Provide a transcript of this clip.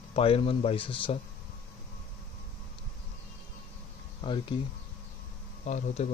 পায়ের মান 22-এর 7। আর কি আর হতে পারে?